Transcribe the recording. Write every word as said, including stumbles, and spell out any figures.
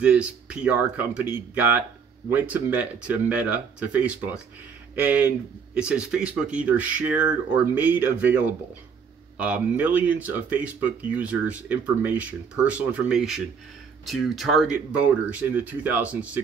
This P R company got went to Met, to Meta, to Facebook, and it says Facebook either shared or made available uh, millions of Facebook users' information, personal information, to target voters in the two thousand six.